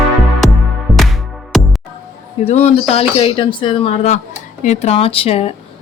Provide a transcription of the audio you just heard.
இதுவும் வந்து தாளிக்கிற ஐட்டம்ஸ் இது மாதிரி தான். இது திராட்சை.